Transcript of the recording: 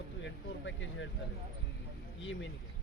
800 ರೂಪಾಯಿ ಕೆಜಿ ಹೇಳ್ತಾರೆ ಈ ಮೀನಿಗೆ.